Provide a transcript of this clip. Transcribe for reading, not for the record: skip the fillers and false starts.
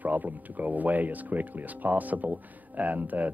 Problem to go away as quickly as possible, and